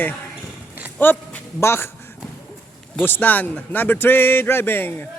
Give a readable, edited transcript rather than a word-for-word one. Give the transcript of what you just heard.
Up, back. Bustan, number 3 driving.